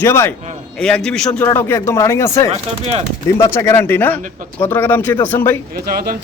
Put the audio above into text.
জি ভাই, এই এক্সিবিশন জোড়াটাও কি একদম রানিং আছে? Master pair. ডিম বাচ্চা গ্যারান্টি না? 100%। কত টাকা দাম চাইতেছেন ভাই? এটা চাওয়া দাম।